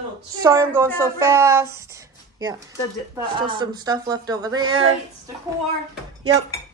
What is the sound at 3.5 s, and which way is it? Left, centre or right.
Speech, centre.